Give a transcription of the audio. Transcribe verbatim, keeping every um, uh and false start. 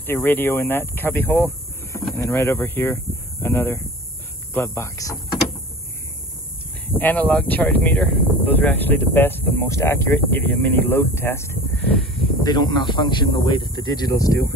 The radio in that cubby hole, and then right over here, another glove box. Analog charge meter. Those are actually the best and most accurate. Give you a mini load test. They don't malfunction the way that the digitals do.